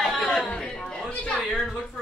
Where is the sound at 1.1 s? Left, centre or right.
Left.